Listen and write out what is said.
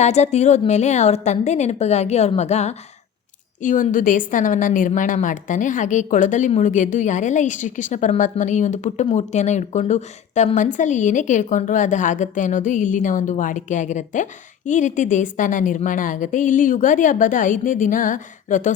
ರಾಜ ತೀರೋದ್ಮೇಲೆ ಅವ್ರ ತಂದೆ ನೆನಪಿಗಾಗಿ ಅವ್ರ ಮಗ ಈ ಒಂದು ದೇವಸ್ಥಾನವನ್ನು ನಿರ್ಮಾಣ ಮಾಡ್ತಾನೆ. ಹಾಗೆ ಈ ಕೊಳದಲ್ಲಿ ಮುಳುಗೆದ್ದು ಯಾರೆಲ್ಲ ಈ ಶ್ರೀಕೃಷ್ಣ ಪರಮಾತ್ಮನ ಈ ಒಂದು ಪುಟ್ಟ ಮೂರ್ತಿಯನ್ನು ಹಿಡ್ಕೊಂಡು ತಮ್ಮ ಮನಸ್ಸಲ್ಲಿ ಏನೇ ಕೇಳ್ಕೊಂಡ್ರು ಅದು ಆಗುತ್ತೆ ಅನ್ನೋದು ಇಲ್ಲಿನ ಒಂದು ವಾಡಿಕೆ ಆಗಿರುತ್ತೆ. ಈ ರೀತಿ ದೇವಸ್ಥಾನ ನಿರ್ಮಾಣ ಆಗುತ್ತೆ. ಇಲ್ಲಿ ಯುಗಾದಿ ಹಬ್ಬದ 5ನೇ ದಿನ ರಥೋತ್ಸವ.